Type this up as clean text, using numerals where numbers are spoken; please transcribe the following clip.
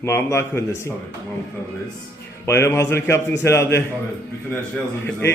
Mahmutlar Köyü'ndesin. Tabii Mahmutlar'dayız. Bayram hazırlık yaptınız herhalde. Tabii bütün her şey hazır bize.